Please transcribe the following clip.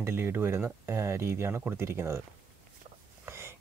Lead വരുന്ന രീതിയാണ് കൊടുത്തിരിക്കുന്നത്.